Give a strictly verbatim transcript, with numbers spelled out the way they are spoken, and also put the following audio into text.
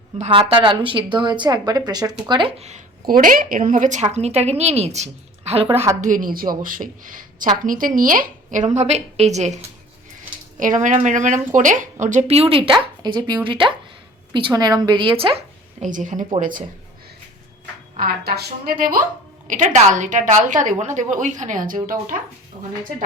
ভাত আর আলু সিদ্ধ হয়েছে একবারে প্রেশার কুকারে করে এরমভাবে ছাঁকনিটাকে নিয়ে নিয়েছি, ভালো করে হাত ধুয়ে নিয়েছি অবশ্যই। ছাঁকনিতে নিয়ে এরমভাবে এই যে এরম এরম এরম এরম করে ওর যে পিউরিটা, এই যে পিউরিটা পিছনে এরম বেরিয়েছে, এই যে এখানে পড়েছে। আর তার সঙ্গে দেবো এটা ডাল, এটা ডালটা দেবো না, দেবো ওইখানে আছে ওটা, ওঠা ওখানে আছে।